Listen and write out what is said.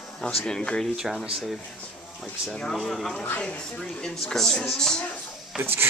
I was getting greedy trying to save like 70, 80, but it's Christmas. It's.